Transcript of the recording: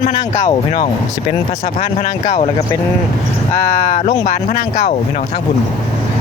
พระนั่งเกล้าพี่น้อง สิเป็นสะพานพระนั่งเกล้า แล้วก็เป็นโรงพยาบาลพระนั่งเกล้าพี่น้องทางพุ้น